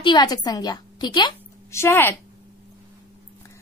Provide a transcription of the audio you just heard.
जातिवाचक संज्ञा, ठीक है। शहर।